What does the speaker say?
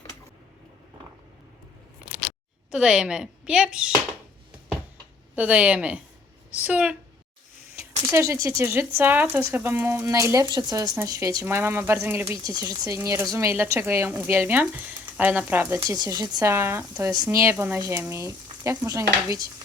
Dodajemy pieprz, dodajemy sól. Myślę, że ciecierzyca to jest chyba najlepsze, co jest na świecie. Moja mama bardzo nie lubi ciecierzycy i nie rozumie, dlaczego ja ją uwielbiam, ale naprawdę ciecierzyca to jest niebo na ziemi. Jak można nie lubić?